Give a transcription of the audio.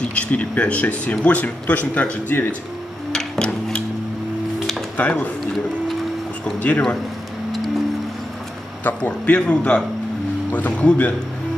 3, 4, 5, 6, 7, 8. Точно так же 9 тайлов или кусков дерева. Топор. Первый удар в этом клубе.